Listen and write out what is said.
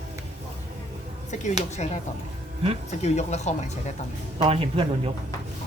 Skill ยกใช้ได้ตอนไหน หึ Skill ยกและ call ใหม่ใช้ได้ตอนไหน ตอนเห็นเพื่อนโดนยก